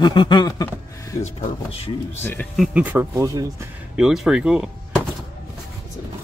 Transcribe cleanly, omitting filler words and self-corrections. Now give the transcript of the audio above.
Look at his purple shoes. Purple shoes. He looks pretty cool.